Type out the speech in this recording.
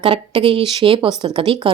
కరెక్ట్గా ఈ షేప్ వస్తుంది కదా, ఈ.